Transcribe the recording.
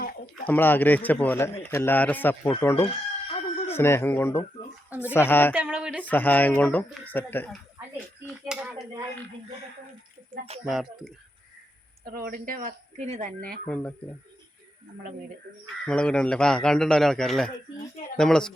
നമ്മൾ ആഗ്രഹിച്ച പോലെ എല്ലാവരുടെ സപ്പോർട്ട് കൊണ്ടും സ്നേഹം കൊണ്ടും സഹായം കൊണ്ടും സെറ്റായി. വാർത്ത്. റോഡിന്റെ വക്കിന് തന്നെ. ഉണ്ടാക്കിയ നമ്മളെ വീട്. നമ്മളെ വീടാണല്ലേ? ആ, കണ്ടിട്ടുണ്ടാവില്ല ആൾക്കാരല്ലേ? നമ്മളെ.